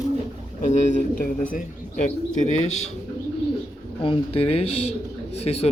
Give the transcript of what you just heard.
এই যে দেখাতেছি 31, 29, 46।